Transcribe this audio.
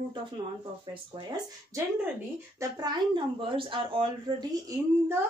Root of non-perfect squares. Generally, the prime numbers are already in the